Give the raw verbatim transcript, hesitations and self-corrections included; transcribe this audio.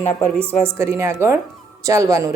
પર વિશ્વાસ કરીને આગળ ચાલવાનું.